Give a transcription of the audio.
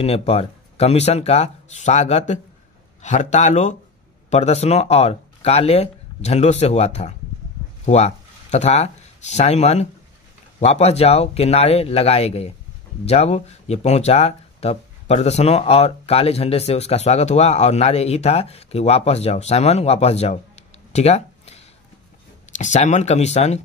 पर कमीशन का स्वागत हड़तालों, प्रदर्शनों और काले झंडों से हुआ तथा साइमन वापस जाओ के नारे लगाए गए। जब ये पहुंचा तब प्रदर्शनों और काले झंडे से उसका स्वागत हुआ और नारे ही था कि वापस जाओ, साइमन वापस जाओ। ठीक है। Simon commission.